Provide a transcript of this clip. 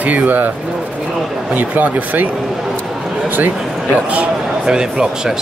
You when you plant your feet, see, blocks. Everything blocks. That's